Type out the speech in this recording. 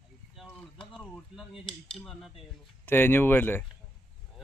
ഇതൊക്കെ റോട്ടിലിറങ്ങിയ ശരിക്കും പറഞ്ഞാ തേഞ്ഞു പോവല്ലേ?